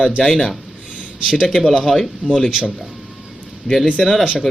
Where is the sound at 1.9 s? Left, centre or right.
Centre.